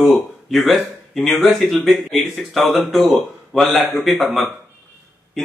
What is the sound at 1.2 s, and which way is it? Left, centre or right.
Speech, left.